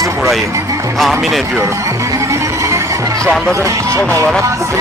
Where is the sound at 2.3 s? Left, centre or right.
Right.